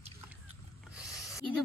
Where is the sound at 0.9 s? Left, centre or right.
Centre.